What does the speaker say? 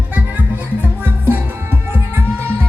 แต่น้ำกินสมองซึ้งคนน้ำกิน